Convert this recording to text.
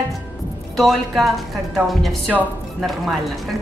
Только когда у меня все нормально.